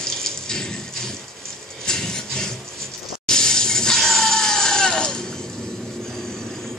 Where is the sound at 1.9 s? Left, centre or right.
Centre.